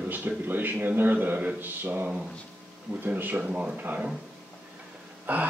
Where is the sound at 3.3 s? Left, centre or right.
Centre.